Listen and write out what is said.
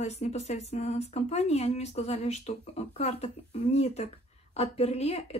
Непосредственно с компанией, они мне сказали, что карта ниток от Перле.